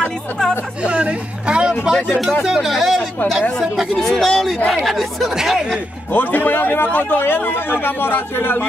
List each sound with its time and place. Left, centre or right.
0.8 s speech: right; by 5.8 s centre
6.1 s a man's voice: left